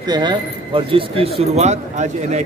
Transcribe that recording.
हैं और जिसकी शुरुआत आज NIT।